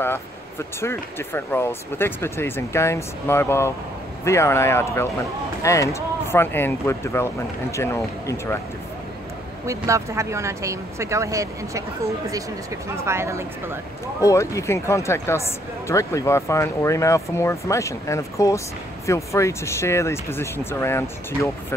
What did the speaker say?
Staff for two different roles with expertise in games, mobile, VR and AR development, and front-end web development and general interactive. We'd love to have you on our team, so go ahead and check the full position descriptions via the links below. Or you can contact us directly via phone or email for more information. And of course, feel free to share these positions around to your professional.